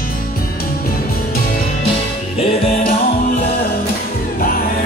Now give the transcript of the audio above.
Living on love.